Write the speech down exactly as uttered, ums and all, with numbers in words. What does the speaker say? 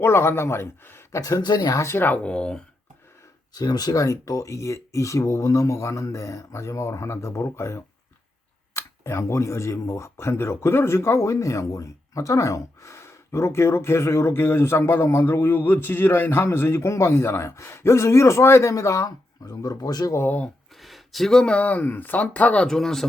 올라간단 말입니다. 그러니까 천천히 하시라고. 지금 시간이 또 이게 이십오 분 넘어가는데 마지막으로 하나 더 볼까요? 양곤이 어제 뭐 현대로 그대로 지금 가고 있네요. 양곤이 맞잖아요. 요렇게 요렇게 해서 요렇게 해가지고 쌍바닥 만들고 요그 지지라인 하면서 이제 공방이잖아요. 여기서 위로 쏘아야 됩니다. 이 정도로 보시고 지금은 산타가 주는